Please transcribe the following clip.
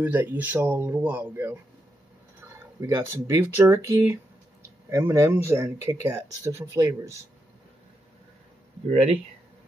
That you saw a little while ago. We got some beef jerky, M&M's, and KitKats, different flavors. You ready?